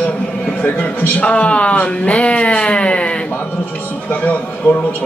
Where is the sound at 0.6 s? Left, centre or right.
Left.